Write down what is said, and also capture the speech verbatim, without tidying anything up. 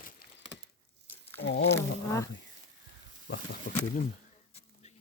Oo, abi. Bak bak bak, gördün mü?